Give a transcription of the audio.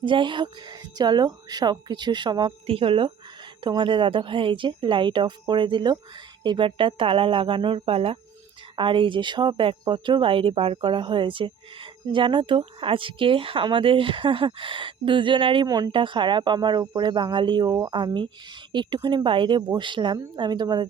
যাই হোক, চলো সব কিছু সমাপ্তি হলো। তোমাদের দাদাভাই এই যে লাইট অফ করে দিল, এবারটা তালা লাগানোর পালা। আর এই যে সব ব্যাগপত্র বাইরে বার করা হয়েছে। জানো তো আজকে আমাদের দুজনারই মনটা খারাপ, আমার ওপরে বাঙালি ও আমি। একটুখানি বাইরে বসলাম, আমি তোমাদের।